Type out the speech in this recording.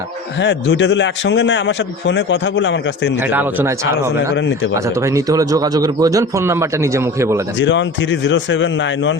হ্যাঁ, দুইটা দিলে একসঙ্গে না, আমার সাথে ফোনে কথা বলে আমার কাছ থেকে নিতে পারবে। একটা আলোচনায় ছাড় হবে না? আলোচনা করে নিতে পারবে। আচ্ছা, তো ভাই নিতে হলে যোগাযোগের প্রয়োজন, ফোন নাম্বারটা নিজে মুখে বলে দেন। 0130791।